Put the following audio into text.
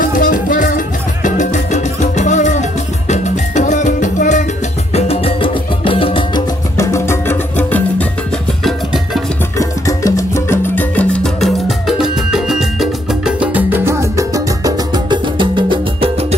(no speech)